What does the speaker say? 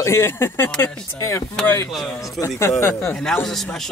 Yeah. All that stuff. Damn right. Philly Club. And that was a special.